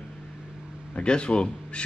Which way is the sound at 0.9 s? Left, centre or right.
Left.